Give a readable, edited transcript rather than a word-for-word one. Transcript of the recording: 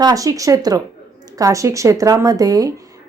काशी क्षेत्रामध्ये.